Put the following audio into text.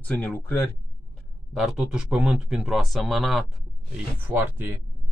Puține lucrări, dar totuși pământul pentru a semănat e foarte